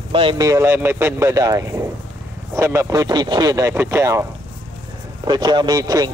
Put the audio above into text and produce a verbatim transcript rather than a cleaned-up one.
ไม่มีอะไรไม่เป็นไปได้ สำหรับผู้ที่เชื่อในพระเจ้า พระเจ้ามีจริง